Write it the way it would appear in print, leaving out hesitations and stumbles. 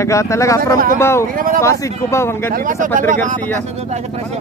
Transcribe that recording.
Talaga from Cubao, Pasig Cubao hanggang dito sa Padre Garcia.